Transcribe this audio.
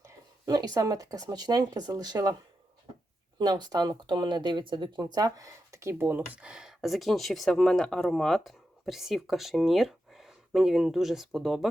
Ну і саме таке смачненьке залишила наостанок, хто мене дивиться до кінця, такий бонус. Закінчився в мене аромат Персів Кашемір. Мені він дуже сподобався.